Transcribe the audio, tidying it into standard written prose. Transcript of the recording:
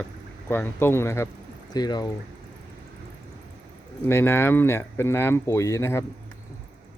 กวางตุ้งนะครับที่เรา ในน้ำเนี่ยเป็นน้ำปุ๋ยนะครับ